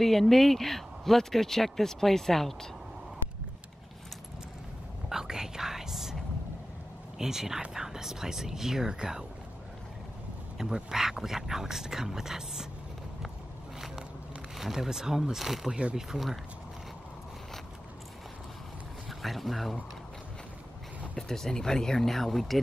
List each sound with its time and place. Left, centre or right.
0.0 s speech: centre
5.1 s whispering: centre
7.2 s speech: centre
10.6 s speech: centre
13.7 s walk: centre
14.6 s speech: centre
15.7 s speech: right
16.1 s speech: centre
19.0 s speech: centre
21.2 s speech: centre